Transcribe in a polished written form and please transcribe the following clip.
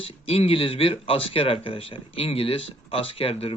İngiliz bir asker arkadaşlar. İngiliz askerdir.